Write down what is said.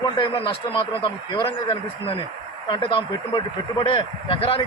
టైంలో నష్టం మాత్రం తమకు తీవ్రంగా కనిపిస్తుందని, అంటే తాము పెట్టుబడే ఎకరానికి.